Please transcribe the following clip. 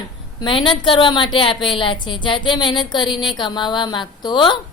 મહેનત કરવા માટે આપેલા છે. જાતે મહેનત કરીને કમાવા માગતો.